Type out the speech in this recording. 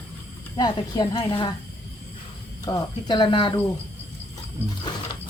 ย่าตะเคียนให้นะคะ ก็พิจารณาดู